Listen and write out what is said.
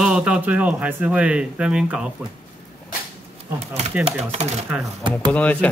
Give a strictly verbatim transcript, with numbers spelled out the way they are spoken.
后到最后还是会在那边搞混。哦，好，电表式的太好了。我们国中在讲。